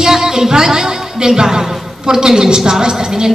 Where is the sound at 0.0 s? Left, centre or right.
Centre.